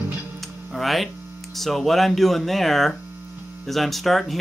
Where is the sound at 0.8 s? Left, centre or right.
Centre.